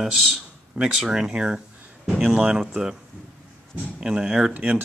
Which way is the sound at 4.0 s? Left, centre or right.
Right.